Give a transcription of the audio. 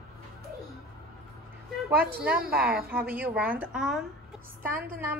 What number have you learned on? Stand number.